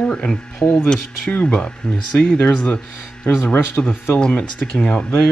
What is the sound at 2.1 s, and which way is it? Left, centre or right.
Speech, left.